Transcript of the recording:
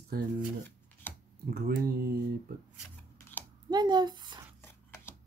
Granny Pot. Le 9.